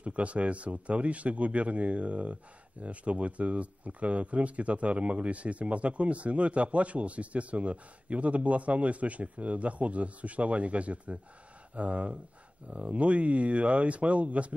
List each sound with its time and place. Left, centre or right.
0.0 s speech: right